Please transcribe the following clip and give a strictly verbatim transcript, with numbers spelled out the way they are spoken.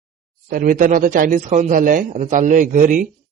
तर मित्रांनो, आता चायनीज खाऊन झालंय, आता चाललोय घरी.